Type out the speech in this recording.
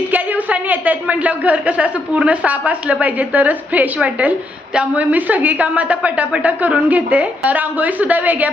इतक्या दिवसांनी येत आहेत म्हटल्यावर घर कसं असं पूर्ण साफ असलं पाहिजे तरच फ्रेश वाटेल. त्यामुळे मी सगळी कामं आता पटापटा करून घेते. रांगोळी सुद्धा वेगळ्या.